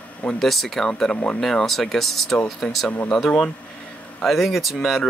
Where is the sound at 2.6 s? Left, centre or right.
Centre.